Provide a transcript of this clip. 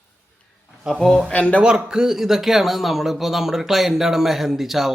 അപ്പോൾ എന്റെ വർക്ക് ഇതൊക്കെയാണ്. നമ്മളിപ്പോൾ നമ്മുടെ ഒരു ക്ലയൻറ്റാണ് മെഹന്തി.